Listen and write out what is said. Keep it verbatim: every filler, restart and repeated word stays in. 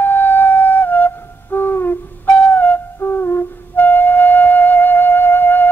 (no speech)